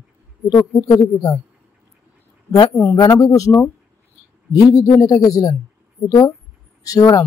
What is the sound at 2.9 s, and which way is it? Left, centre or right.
Speech, left.